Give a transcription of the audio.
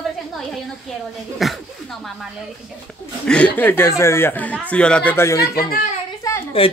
No, hija, yo no quiero, le dije. No, mamá, le dije. Es que ese día, si yo la teta, yo vi como... Es